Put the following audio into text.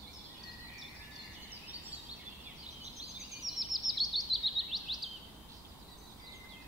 (no speech)